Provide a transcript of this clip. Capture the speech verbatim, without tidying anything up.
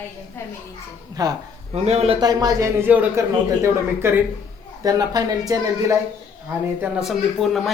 फॅमिलीचे. हां, मग मी म्हणलं ताई, माझ्या ह्याने जेवढं करणं होतं तेवढं मी करीन. त्यांना फायनल चॅनल दिलाय आणि त्यांना समजी पूर्ण माहिती.